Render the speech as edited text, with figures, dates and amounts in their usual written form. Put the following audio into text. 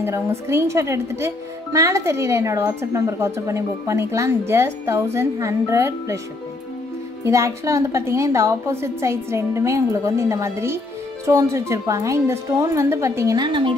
வேணுங்கிறவங்க ஸ்க்ரீன்ஷாட் எடுத்துகிட்டு மேலே தெரியிற என்னோடய வாட்ஸ்அப் நம்பருக்கு வாட்ஸ்அப் பண்ணி புக் பண்ணிக்கலாம். Just 1100 plus shipping. இது ஆக்சுவலாக வந்து பார்த்திங்கன்னா இந்த ஆப்போசிட் சைட்ஸ் ரெண்டுமே உங்களுக்கு வந்து இந்த மாதிரி ஸ்டோன்ஸ் வச்சுருப்பாங்க. இந்த ஸ்டோன் வந்து பார்த்திங்கன்னா நம்ம